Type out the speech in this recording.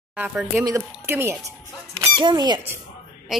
Copper, give me it. Give me it.